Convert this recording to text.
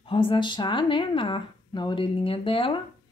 Rosa chá, né, na orelhinha dela.